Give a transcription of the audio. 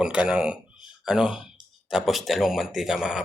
Ka ng ano, tapos dalawang mantika mga.